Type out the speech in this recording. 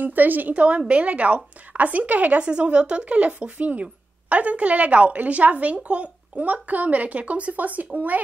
Então é bem legal. Assim que carregar, vocês vão ver o tanto que ele é fofinho. Olha o tanto que ele é legal. Ele já vem com uma câmera, que é como se fosse um